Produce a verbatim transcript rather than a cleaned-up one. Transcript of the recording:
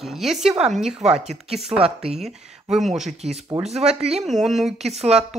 Если вам не хватит кислоты, вы можете использовать лимонную кислоту.